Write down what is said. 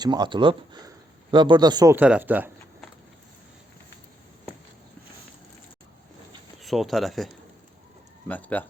Kimi atılıb və burada sol tərəfdə sol tərəfi mətbəx.